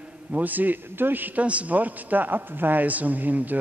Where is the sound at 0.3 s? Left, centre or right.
Right.